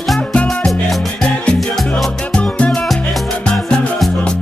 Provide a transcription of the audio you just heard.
Yo te doy, es muy delicioso. Lo que tú me das, eso es más sabroso.